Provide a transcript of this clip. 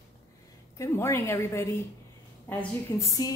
Good morning, everybody. As you can see,